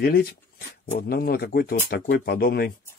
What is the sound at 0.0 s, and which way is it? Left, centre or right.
Speech, left.